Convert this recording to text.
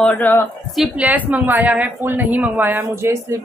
और स्लीवलेस मंगवाया है, फुल नहीं मंगवाया मुझे।